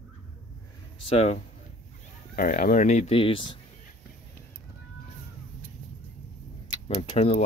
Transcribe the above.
So, all right, I'm gonna need these. I'm gonna turn the